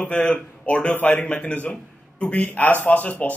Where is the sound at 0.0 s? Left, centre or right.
Left.